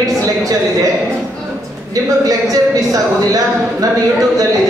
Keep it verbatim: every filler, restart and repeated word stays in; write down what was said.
Lecture ಇದೆ, ನಿಮಗೆ lecture miss ಆಗುದಿಲ್ಲ. ನನ್ನ ಯೂಟ್ಯೂಬ್ದಲ್ಲಿ.